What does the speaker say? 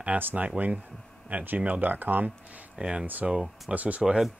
asknightwing@gmail.com. And so let's just go ahead,